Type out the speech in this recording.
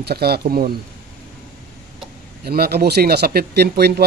Tsaka common. Yan mga kabusing, nasa 15.1.